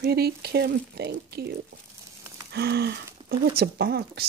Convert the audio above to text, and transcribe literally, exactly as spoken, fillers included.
Pretty Kim, thank you. Oh, it's a box.